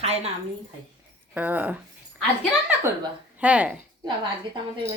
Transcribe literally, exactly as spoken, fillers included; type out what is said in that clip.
খায় না, আমি খাই। আহ, আজকে রান্না করবা? হ্যাঁ। বাবা, আজকে তো আমাদের।